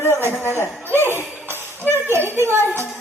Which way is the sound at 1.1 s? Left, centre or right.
Right.